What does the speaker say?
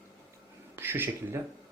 Şu şekilde.